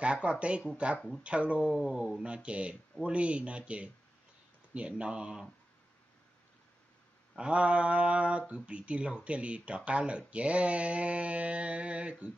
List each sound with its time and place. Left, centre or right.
0.0 s speech: right
7.3 s speech: right